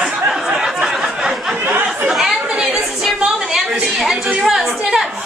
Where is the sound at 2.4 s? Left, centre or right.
Centre.